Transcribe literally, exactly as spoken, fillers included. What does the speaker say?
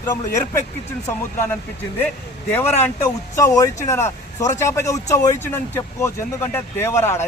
సముద్రంలో ఎరుపెక్కించిన సముద్రాన్ని అనిపించింది. దేవర అంటే ఉత్సవ ఓయించిన సొరచాపగా ఉత్సవ ఓయించిందని చెప్పుకోవచ్చు. ఎందుకంటే దేవరాడ.